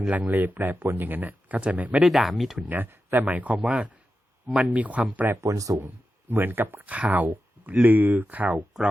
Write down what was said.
ลังเลแปรปรวนอย่างนั้นน่ะเข้าใจไหมไม่ได้ด่ามิถุนนะแต่หมายความว่า มันมีความแปรปรวนสูงเหมือนกับข่าวลือข่าวกร